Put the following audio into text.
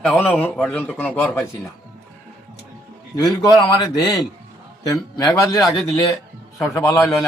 এখনো পর্যন্ত কোনো ঘর পাইছি না। যদি ঘর আমারে দেন, মেঘ বাদলির আগে দিলে সবচেয়ে ভালো হইল।